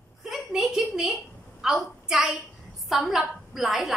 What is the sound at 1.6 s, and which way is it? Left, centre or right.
A woman's voice, centre.